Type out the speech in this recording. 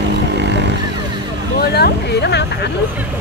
Mưa lớn thì nó mau tạnh.